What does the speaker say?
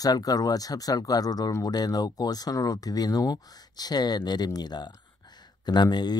쌀가루와 찹쌀가루를 물에 넣고 손으로 비빈 후 체에 내립니다. 그 다음에.